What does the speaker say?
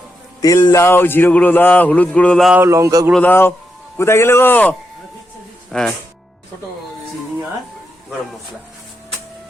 তেল দাও, জিরো গুঁড়ো দাও, হলুদ গুঁড়ো দাও, লঙ্কা গুঁড়ো দাও। কোথায় গেলে গো? হ্যাঁ, চিনি আর গরম মশলা।